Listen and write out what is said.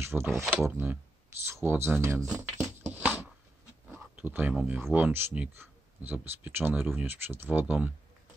Wodoodporny z chłodzeniem. Tutaj mamy włącznik zabezpieczony również przed wodą.